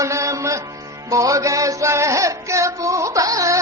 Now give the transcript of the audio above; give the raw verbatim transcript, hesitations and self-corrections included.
நம போக ஸ்வர்க.